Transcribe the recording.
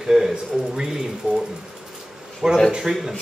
Occurs, all really important. What are the treatments?